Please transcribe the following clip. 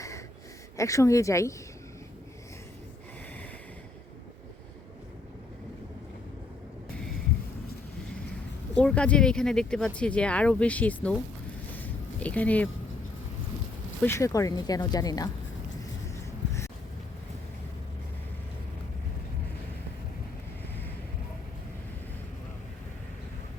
একসঙ্গে যাই। ওর কাজের এখানে দেখতে পাচ্ছি যে আরও বেশি স্নো, এখানে পরিষ্কার করেনি কেন জানি না।